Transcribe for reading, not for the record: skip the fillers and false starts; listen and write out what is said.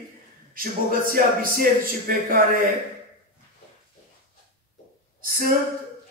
Și bogăția bisericii pe care sunt.